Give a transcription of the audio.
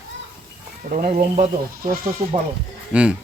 ওটা অনেক লম্বা তো, চোষটা খুব ভালো।